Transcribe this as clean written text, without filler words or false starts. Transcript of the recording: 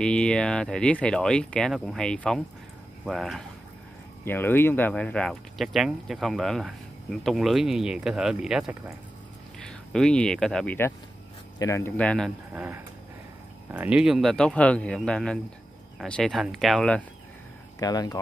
Khi thời tiết thay đổi, cá nó cũng hay phóng, và dàn lưới chúng ta phải rào chắc chắn chứ không để là tung lưới như vậy có thể bị rách các bạn. Lưới như vậy có thể bị rách, cho nên chúng ta nên nếu chúng ta tốt hơn thì chúng ta nên xây thành cao lên.